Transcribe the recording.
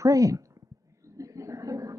Praying.